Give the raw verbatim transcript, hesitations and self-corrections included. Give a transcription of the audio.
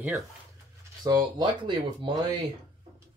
Here. So luckily with my